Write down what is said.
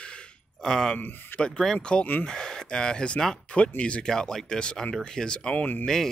But Graham Colton has not put music out like this under his own name.